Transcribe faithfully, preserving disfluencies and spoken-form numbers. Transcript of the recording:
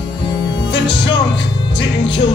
The junk didn't kill.